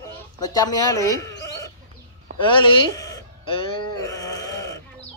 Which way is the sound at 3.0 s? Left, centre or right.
Centre.